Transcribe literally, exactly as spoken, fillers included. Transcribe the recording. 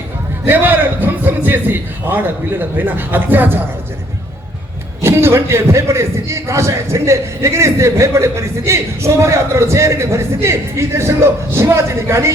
దేవాలయాలు ధ్వంసం చేసి, ఆడపిల్లల పైన అత్యాచారాలు జరిపి, హిందూ అంటే భయపడే స్థితి, కాషాయ జెండే ఎగిరేస్తే భయపడే పరిస్థితి, శోభాయాత్రలు చేయలేని పరిస్థితి. ఈ దేశంలో శివాజీని కానీ.